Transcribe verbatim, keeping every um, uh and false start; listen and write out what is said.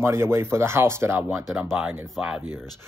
Money away for the house that I want that I'm buying in five years.